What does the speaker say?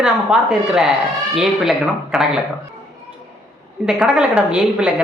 நாம் பார்க்க இருக்கிற ஏழ்பி லக்னம் கடகலக்கணம். இந்த கடகலக்கணம் ஏழ்பி.